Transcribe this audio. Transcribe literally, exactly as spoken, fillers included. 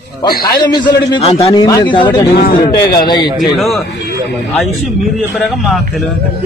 వాడు కాగితం ఇస్తలేడు మీకు. తను ఏం లేదు కాబట్టి ఇప్పుడు ఆ ఇష్యూ మీరు చెప్పాక మాకు తెలియదు.